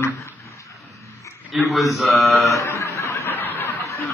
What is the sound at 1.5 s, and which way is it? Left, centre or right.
Speech, centre.